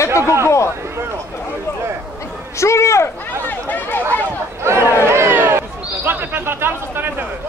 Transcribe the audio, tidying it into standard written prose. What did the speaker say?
Ето го гола! Шуре! Вътре пред вратаря застанете, бе!